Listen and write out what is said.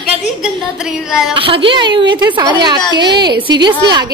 आगे आए हुए थे सारे आपके, सीरियसली आगे।